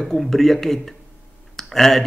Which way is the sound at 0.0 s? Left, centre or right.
Centre.